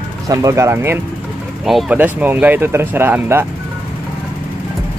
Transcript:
Sambal garangin. Mau pedas mau enggak itu terserah Anda.